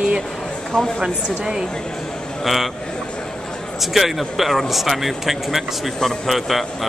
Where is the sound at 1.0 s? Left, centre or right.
Right.